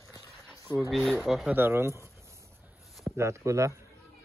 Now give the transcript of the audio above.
খুবই অসাধারণ জাতগুলা।